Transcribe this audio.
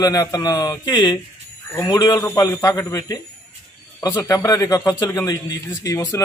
అతనికి ఒక 3,000 రూపాయలకి తాకట్టు పెట్టి ప్రస్తుతం టెంపరీగా ఖర్చుల కింద ఈ వస్తువులు.